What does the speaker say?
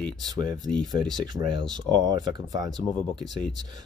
With the 36 rails, or if I can find some other bucket seats.